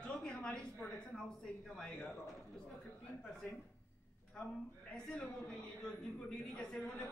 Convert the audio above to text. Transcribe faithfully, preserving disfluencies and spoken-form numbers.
जो भी हमारे इस प्रोडक्शन हाउस से इनकम आएगा, उसका फिफ्टीन परसेंट हम ऐसे लोगों के लिए जो जिनको नीडी, जैसे उन्होंने।